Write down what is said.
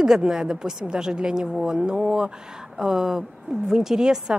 Выгодная, допустим, даже для него, но в интересах.